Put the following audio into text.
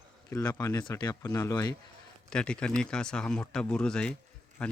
किल्ला पाहण्यासाठी आपण आलो आहे. त्या ठिकाणी एक असा हा मोठा बुरुज आहे. आणि.